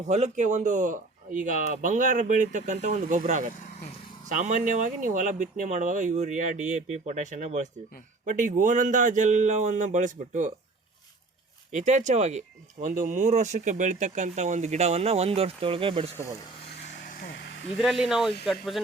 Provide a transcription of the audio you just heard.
ಹೊಲಕ್ಕೆ ಒಂದು ಈಗ ಬಂಗಾರ ಬೆಳೀತಕ್ಕಂಥ ಒಂದು ಗೊಬ್ಬರ ಆಗುತ್ತೆ. ಸಾಮಾನ್ಯವಾಗಿ ನೀವು ಹೊಲ ಬಿತ್ತನೆ ಮಾಡುವಾಗ ಯೂರಿಯಾ, DAP, ಪೊಟ್ಯಾಷನ್ನ ಬಳಸ್ತೀವಿ. ಬಟ್ ಈ ಗೋನಂದ ಜಲವನ್ನು ಬಳಸ್ಬಿಟ್ಟು ಯಥೇಚ್ಛವಾಗಿ ಒಂದು 3 ವರ್ಷಕ್ಕೆ ಬೆಳೀತಕ್ಕಂಥ ಒಂದು ಗಿಡವನ್ನು ಒಂದು ವರ್ಷದೊಳಗೆ ಬೆಳೆಸ್ಕೋಬೋದು. ಇದರಲ್ಲಿ ನಾವು ಈಗ ಅಟ್ ಪ್ರೆಸೆಂಟ್.